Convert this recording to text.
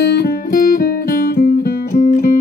(no speech)